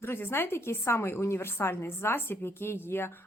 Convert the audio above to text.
Друзі, знаєте, який самий універсальний засіб, який є